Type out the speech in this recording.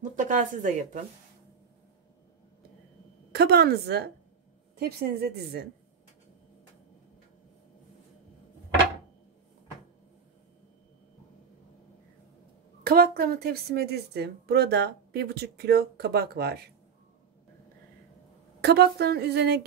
Mutlaka siz de yapın. Kabağınızı tepsinize dizin. Kabaklarımı tepsime dizdim. Burada 1,5 kilo kabak var. Kabakların üzerine